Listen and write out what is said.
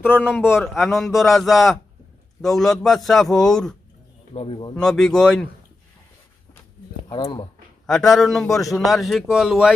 17 নম্বর আনন্দ রাজা দৌলত বাদশাহ ফৌর নবীগঞ্জ। 18 নম্বর সোনার শিকল।